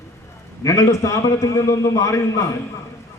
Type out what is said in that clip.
ഞങ്ങളുടെ സ്ഥാപനത്തിൽ നിന്നൊന്നും മാറി നിന്നാൽ.